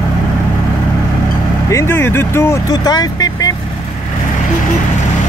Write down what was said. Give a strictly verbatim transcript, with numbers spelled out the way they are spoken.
Hindu, you do two two times, beep beep.